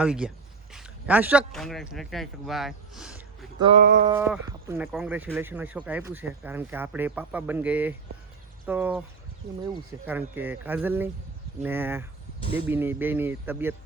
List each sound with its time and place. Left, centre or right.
0.0 s speech: centre
3.6 s a sound: right
4.1 s speech: centre
10.1 s speech: centre